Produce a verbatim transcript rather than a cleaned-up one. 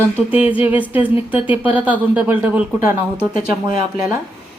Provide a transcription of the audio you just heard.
परंतु ते जे वेस्टेज निघतं ते परत अजून डबल डबल कुटाणा होतो, त्याच्यामुळे आपल्याला.